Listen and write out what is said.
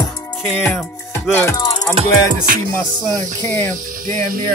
Cam, look, I'm glad to see my son Cam damn near.